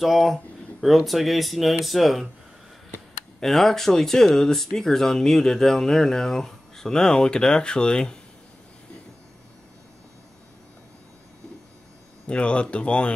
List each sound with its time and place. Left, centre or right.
0.0 s speech: centre
3.3 s speech: centre
12.3 s speech: left